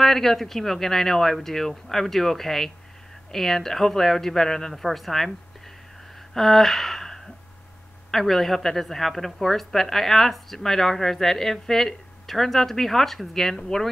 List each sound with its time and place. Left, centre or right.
0.0 s a woman's voice: centre
4.8 s speech: centre
6.3 s a sound: centre
8.1 s a woman's voice: centre